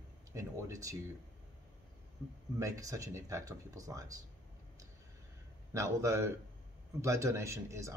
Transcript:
in order to make such an impact on people's lives. Now, although blood donation is